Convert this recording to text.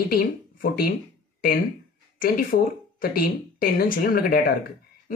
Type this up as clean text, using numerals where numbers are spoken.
18, 14, 10, 24, 13, 10ன்னு சொல்லி நம்மளுக்கு டேட்டா இருக்குது.